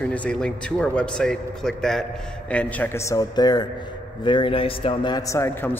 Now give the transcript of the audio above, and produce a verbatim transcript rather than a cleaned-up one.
Is a link to our website. Click that and check us out there. Very nice down that side. Comes